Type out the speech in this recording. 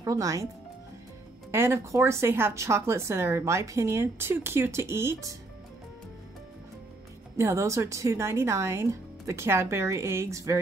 April 9th. And of course they have chocolates that are, in my opinion, too cute to eat. Now those are $2.99. The Cadbury eggs, very